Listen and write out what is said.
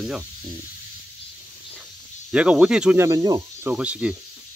얘가 어디에 좋냐면요, 저 거시기.